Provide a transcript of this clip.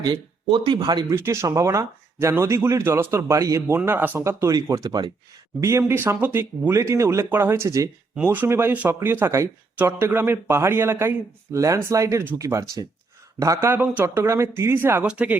আগে অতি ভারী বৃষ্টির সম্ভাবনা, যা নদীগুলির জলস্তর বাড়িয়ে বন্যার আশঙ্কা তৈরি করতে পারে। বিএমডি সাম্প্রতিক বুলেটিনে উল্লেখ করা হয়েছে যে মৌসুমি বায়ু সক্রিয় থাকায় চট্টগ্রামের পাহাড়ি এলাকায় ল্যান্ডস্লাইডের ঝুঁকি বাড়ছে। ঢাকা এবং চট্টগ্রামে 30শে আগস্ট থেকে।